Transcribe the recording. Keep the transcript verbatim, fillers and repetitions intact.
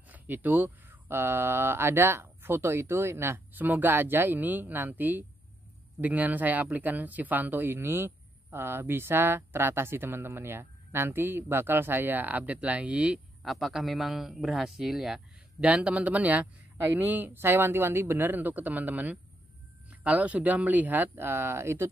Itu uh, ada foto itu. Nah, semoga aja ini nanti dengan saya aplikasi Sivanto ini uh, bisa teratasi teman-teman ya. Nanti bakal saya update lagi apakah memang berhasil ya. Dan teman-teman ya, ini saya wanti-wanti benar untuk ke teman-teman, kalau sudah melihat uh, itu.